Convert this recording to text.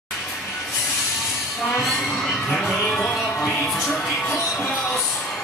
Beef Jerky Clubhouse.